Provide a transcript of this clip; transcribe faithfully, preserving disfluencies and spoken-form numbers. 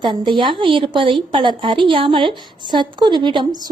தந்தையாக இருப்பதை பலர் அறியாமல் சத்குருவிடம்.